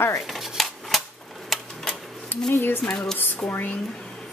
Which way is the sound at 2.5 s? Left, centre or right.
Left.